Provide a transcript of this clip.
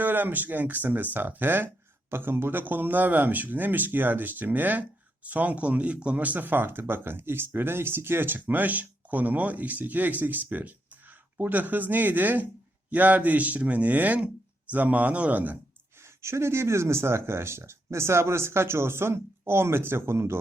Öğrenmiştik en kısa mesafe. Bakın burada konumlar vermiştik. Ne demiş ki yer değiştirmeye? Son konumla ilk konum arasında farklı. Bakın x1'den x2'ye çıkmış. Konumu x2 eksi x1. Burada hız neydi? Yer değiştirmenin zamanı oranı. Şöyle diyebiliriz mesela arkadaşlar. Mesela burası kaç olsun? 10 metre konumda.